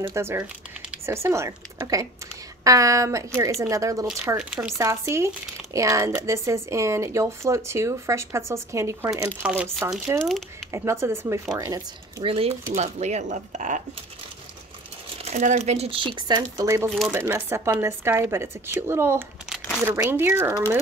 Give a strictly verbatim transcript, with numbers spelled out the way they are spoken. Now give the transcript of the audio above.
That those are so similar. Okay. Um, here is another little tart from Sassy, and this is in You'll Float two, Fresh Pretzels, Candy Corn, and Palo Santo. I've melted this one before, and it's really lovely. I love that. Another Vintage Chic Scents. The label's a little bit messed up on this guy, but it's a cute little, is it a reindeer or a moose?